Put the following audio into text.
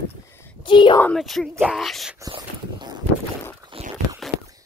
Geometry Dash.